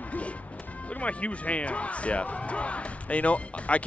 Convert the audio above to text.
Look at my huge hands. Yeah. And you know, I